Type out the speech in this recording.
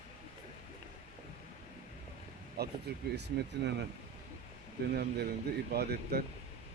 Atatürk ve İsmet İnönü dönemlerinde ibadetler.